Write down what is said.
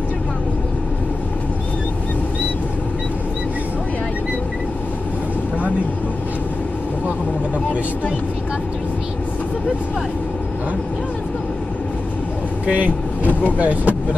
Oh yeah, you do. Running to. Kukuha ko ng magandang pwesto. Everybody take off their seats. It's a good spot. Ha? Yeah, let's go. Okay, you go, guys. I'm gonna